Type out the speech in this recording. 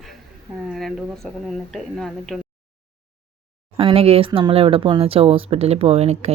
2-3 ദിവസമൊക്കെ നിന്നിട്ട് ഇന്ന് വന്നിട്ടുണ്ട്. അങ്ങനെ കേസ് നമ്മൾ എവിടെ പോകണമെന്ന് വെച്ചാൽ ഹോസ്പിറ്റലിൽ പോവുകയാണ്.